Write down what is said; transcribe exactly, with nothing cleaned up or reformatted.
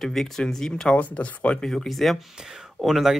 Dem Weg zu den siebentausend. Das freut mich wirklich sehr. Und dann sage ich